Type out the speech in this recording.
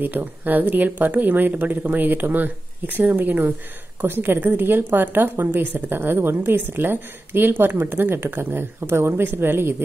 எழுதிட்டோம். அதாவது real பார்ட்டும் imaginary part இருக்க மாதிரி எழுதிட்டோமா? நெக்ஸ்ட் என்ன கண்டுபிடிக்கணும்? கொஸ்டின் கேட்டிருக்கிறது real part of 1 by z தான். அதாவது 1 பை இசட்டில் ரியல் பார்ட் மட்டும் தான் கேட்டிருக்காங்க. அப்போ 1 by Z value இது.